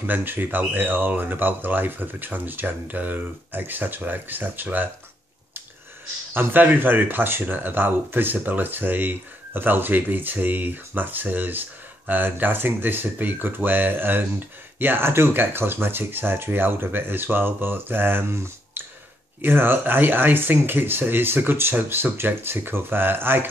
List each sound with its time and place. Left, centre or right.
0.0 s speech: right
6.3 s speech: right